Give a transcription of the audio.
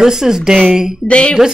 This is day.